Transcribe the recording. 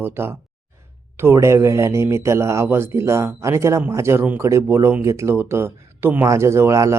होता. थोड्या वेळाने मी त्याला आवाज दिला आणि त्याला माझ्या रूमकडे बोलावून घेतलं होतं. तो माझ्याजवळ आला.